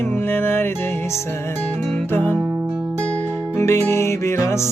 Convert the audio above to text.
Neredeysen dön, beni biraz.